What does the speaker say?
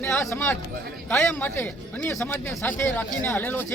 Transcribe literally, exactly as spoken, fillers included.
અને આ સમાજ કાયમ માટે અન્ય સમાજને સાથે રાખીને હાલેલો છે.